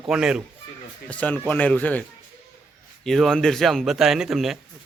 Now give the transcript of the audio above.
કોનેરું સન કોનેરું છે એ તો અંદર છે, આમ બતાવે નહીં તમને.